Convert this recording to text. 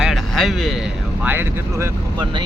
Highway wire કેટલું છે ખબર નહીં.